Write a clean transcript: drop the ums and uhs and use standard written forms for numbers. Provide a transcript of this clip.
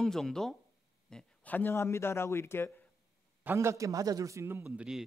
정도 환영합니다라고 이렇게 반갑게 맞아줄 수 있는 분들이.